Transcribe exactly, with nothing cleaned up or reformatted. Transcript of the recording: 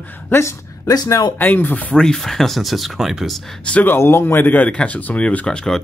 Let's, let's now aim for three thousand subscribers. Still got a long way to go to catch up some of the other scratch card.